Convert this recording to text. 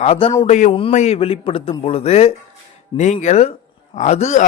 அதனுடைய உண்மையை வெளிப்படுத்தும் பொழுது நீங்கள் அது.